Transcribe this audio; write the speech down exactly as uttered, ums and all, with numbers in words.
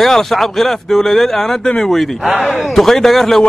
Dagaal shacab, khilaaf dawladeed aana dami weydey, duqay dhagarle.